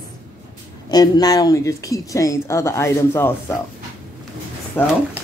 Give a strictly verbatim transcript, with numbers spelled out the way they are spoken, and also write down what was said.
And not only just keychains, other items also. So.